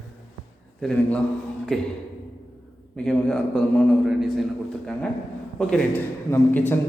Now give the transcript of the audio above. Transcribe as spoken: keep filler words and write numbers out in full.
தெரியுதுங்களா? ஓகே, மிக மிக அற்புதமான ஒரு டிசைனை கொடுத்துருக்காங்க. ஓகே, ரைட், நம்ம கிச்சன்.